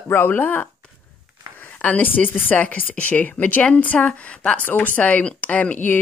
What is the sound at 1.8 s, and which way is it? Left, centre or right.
Speech, left.